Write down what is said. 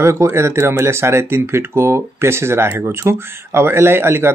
तपाईँको यतातिर मैले 3.5 फिटको पेसेज राखेको छु। अब यसलाई अलिकति।